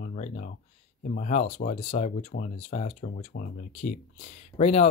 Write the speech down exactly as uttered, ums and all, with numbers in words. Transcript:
Right now in my house while I decide which one is faster and which one I'm gonna keep. Right now,